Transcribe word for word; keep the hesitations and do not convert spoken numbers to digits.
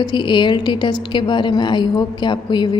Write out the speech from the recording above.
थी A L T test के बारे में। I hope कि आपको ये।